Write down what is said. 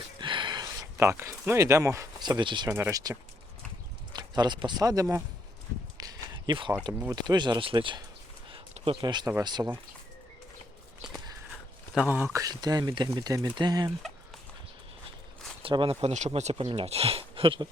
Так, ну йдемо садити все нарешті. Зараз посадимо і в хату, бо буде дощ зараз лить. То буде, звісно, весело. Так, йдемо, йдемо, йдемо, йдемо. Треба, напевно, щоб ми це поміняти.